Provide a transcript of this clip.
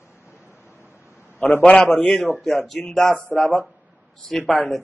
અને બરાબર એ જ વખતે આ જિનદાસ શ્રાવક શ્રીપાળને.